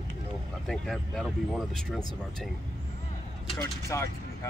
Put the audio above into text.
You know, I think that that'll be one of the strengths of our team. Coach, you talked in the past.